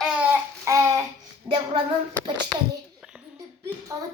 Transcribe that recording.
Devran'ın peçeteli. Günde bir tane.